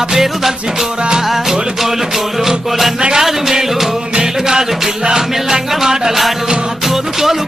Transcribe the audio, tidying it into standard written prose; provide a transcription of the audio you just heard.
పేరు దర్శికోరా. కోలు కోలు కోలు కోలన్న కాదు మేలు, మేలు కాదు పిల్ల మెల్లంగా మాటలాడు. కోలు కోలు.